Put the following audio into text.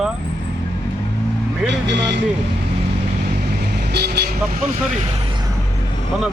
May Day దినాన్ని తప్పనిసరి మన.